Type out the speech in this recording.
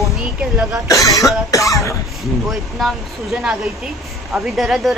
कोहनी के लगा कि नहीं लगा क्या मालूम, वो इतना सूजन आ गई थी। अभी दर्द हो।